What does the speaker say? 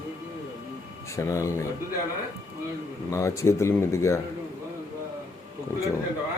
క్షణాలని నా చేతుల మీదుగా కొంచెం.